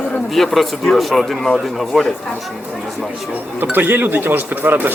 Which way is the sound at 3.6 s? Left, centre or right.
Right.